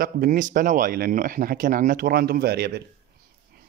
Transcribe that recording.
بالنسبة ل y، لأنه إحنا حكينا عن two random variable.